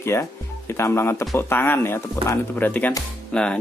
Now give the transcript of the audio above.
Ya. Kita melakukan tepuk tangan ya. Tepuk tangan itu berarti kan, nah.